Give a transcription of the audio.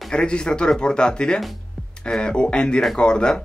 Registratore portatile o handy recorder.